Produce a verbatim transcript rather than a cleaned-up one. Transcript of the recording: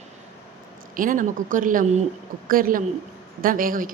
ஏன்னா நம்ம குக்கரில் மூ குக்கரில் தான் வேக வைக்க.